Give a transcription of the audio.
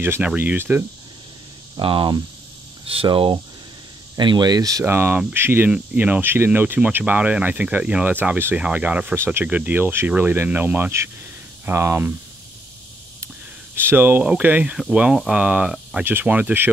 Just never used it. So anyways, she didn't know too much about it. And I think that, you know, that's obviously how I got it for such a good deal. She really didn't know much. So, okay, well, I just wanted to show